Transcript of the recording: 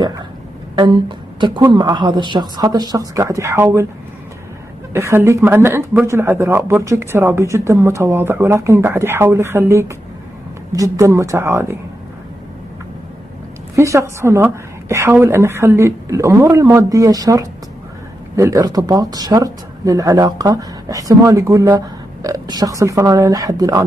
أن تكون مع هذا الشخص. هذا الشخص قاعد يحاول يخليك، مع أن أنت برج العذراء برجك ترابي جدا متواضع، ولكن قاعد يحاول يخليك جدا متعالي. في شخص هنا يحاول أن يخلي الأمور المادية شرط للارتباط، شرط للعلاقة. احتمال يقول له الشخص الفلاني لحد الآن.